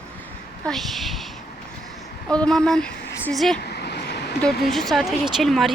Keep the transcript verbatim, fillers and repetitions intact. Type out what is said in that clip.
Ay. O zaman ben sizi dördüncü saate geçelim.